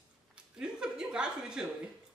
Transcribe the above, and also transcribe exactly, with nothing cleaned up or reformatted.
You could, you got sweet chili.